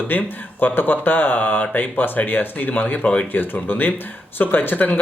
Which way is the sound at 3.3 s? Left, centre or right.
Left.